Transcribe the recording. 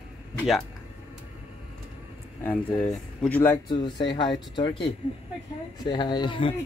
Yeah. And would you like to say hi to Turkey? Okay. Say hi.